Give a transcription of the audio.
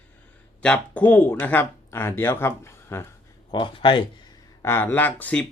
จับคู่นะครับเดี๋ยวครับ ขออภัย หลักสิบ